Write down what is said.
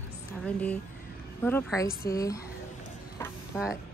70, a little pricey, but